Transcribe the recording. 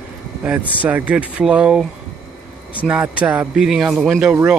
That's good flow. It's not beating on the window real